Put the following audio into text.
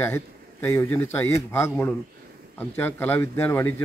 आहेत. त्या योजनेचा एक भाग म्हणून आमच्या कला विज्ञान वाणिज्य.